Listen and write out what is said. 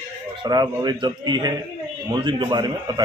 और शराब अवैध जब्त की है। मुलजिम के बारे में पता।